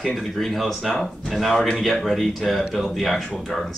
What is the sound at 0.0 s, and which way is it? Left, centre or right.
Speech, centre.